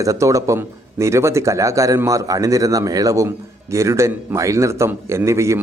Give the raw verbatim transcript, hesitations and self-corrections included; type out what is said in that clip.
രഥത്തോടൊപ്പം നിരവധി കലാകാരന്മാർ അണിനിരന്ന മേളവും ഗരുഡൻ, മയിൽനൃത്തം എന്നിവയും.